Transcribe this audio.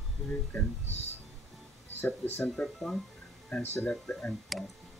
Here you can set the center point and select the end point.